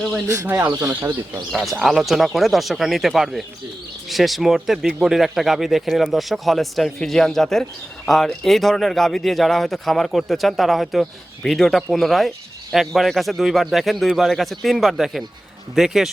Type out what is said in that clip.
ভাই আলোচনা সারে দিতে পারবে। আচ্ছা, আলোচনা করে দর্শকরা নিতে পারবে। শেষ মুহূর্তে বিগ বডির একটা গাবি দেখে নিলাম দর্শক, হলস্টাইন ফ্রিজিয়ান জাতের। আর এই ধরনের গাবি দিয়ে যারা হয়তো খামার করতে চান তারা হয়তো ভিডিওটা পুনরায় একবারের কাছে দুইবার দেখেন, দুইবারের কাছে তিনবার দেখেন, দেখে।